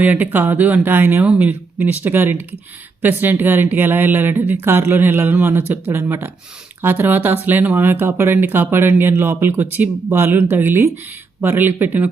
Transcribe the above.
అంటే కాదు అంటే ఆయనేమో మినిస్టర్ గారింటికి, ప్రెసిడెంట్ గారింటికి ఎలా వెళ్ళాలంటే నేను కారులోనే వెళ్ళాలని మనోజ్ చెప్తాడనమాట. ఆ తర్వాత అసలైన మామయ్య కాపాడండి కాపాడండి అని లోపలికి వచ్చి బాలుని తగిలి బర్రెలకి పెట్టిన.